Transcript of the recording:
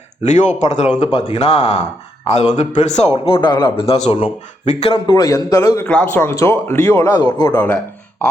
Leo படத்தில் வந்து பார்த்தீங்கன்னா அது வந்து பெருசாக ஒர்க் அவுட் ஆகலை அப்படின்னு தான் சொல்லணும். விக்ரம் 2வில் எந்த அளவுக்கு கிளாப்ஸ் வாங்குச்சோ லியோவில் அது ஒர்க் அவுட் ஆகலை.